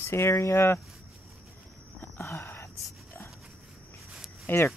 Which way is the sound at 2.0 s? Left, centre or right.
Left.